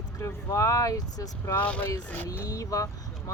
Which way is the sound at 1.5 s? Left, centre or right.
Centre.